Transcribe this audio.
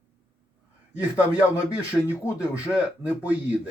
Їх там явно більше, нікуди вже не поїде.